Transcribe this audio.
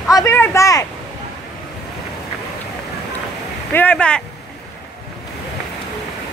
I'll be right back. Be right back.